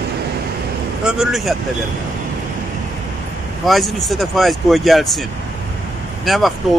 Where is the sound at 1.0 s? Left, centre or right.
Centre.